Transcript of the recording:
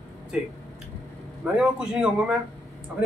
ठीक। मैंने कहा, मैं कुछ नहीं कहूँगा, मैं अपने।